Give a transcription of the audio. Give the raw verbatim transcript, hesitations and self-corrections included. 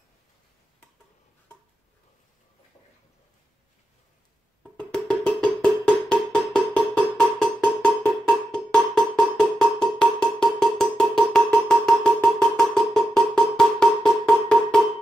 (no speech)